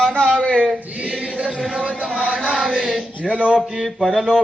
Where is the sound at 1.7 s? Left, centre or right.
Right.